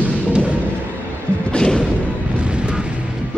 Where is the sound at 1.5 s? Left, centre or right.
Left.